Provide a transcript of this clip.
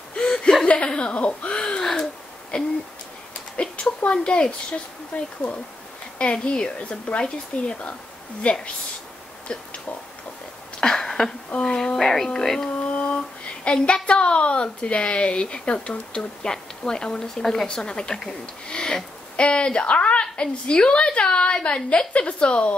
Now. And it took one day. It's just very cool. And here is the brightest thing ever. There's the top of it. Oh. Very good. And that's all today. No, don't do it yet. Wait, I want to sing the little song again. Okay. And see you later in my next episode.